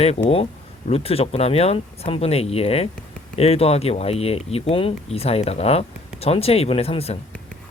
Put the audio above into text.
빼고 루트 적분하면 3분의 2에 1 더하기 y의 20, 24에다가 전체 2분의 3승.